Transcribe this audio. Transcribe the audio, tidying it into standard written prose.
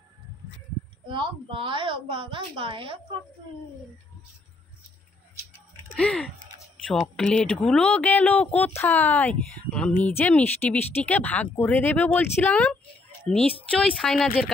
চকলেটগুলো গেল কোথায়? আমি যে মিষ্টি বৃষ্টিকে ভাগ করে দেবে বলছিলাম, নিশ্চয়ই সাইনাজের।